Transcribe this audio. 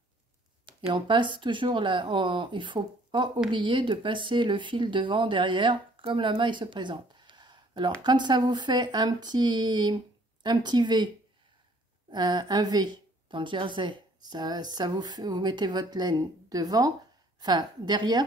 Et on passe toujours là, il ne faut pas oublier de passer le fil devant, derrière, comme la maille se présente. Alors, quand ça vous fait un petit V, un V dans le jersey, vous mettez votre laine devant, enfin derrière.